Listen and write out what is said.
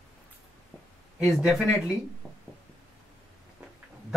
Is definitely